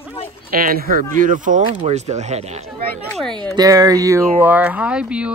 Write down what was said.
And her beautiful, where's the head at? Right there. There you are. Hi, beautiful.